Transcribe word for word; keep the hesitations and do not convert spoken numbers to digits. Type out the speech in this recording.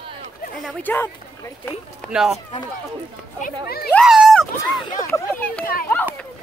And now we jump. Ready? Three. No. Oh, no. Woo!